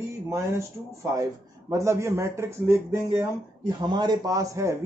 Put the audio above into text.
-2 5। मतलब ये मैट्रिक्स लिख देंगे हम कि हमारे पास है।